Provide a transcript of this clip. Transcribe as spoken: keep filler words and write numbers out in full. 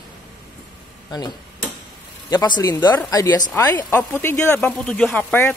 Nah nih. Ya, empat silinder, I D S I, outputnya dia delapan puluh tujuh H P.